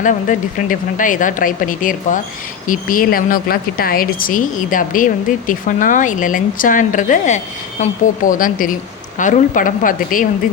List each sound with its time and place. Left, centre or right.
0.0 s speech: left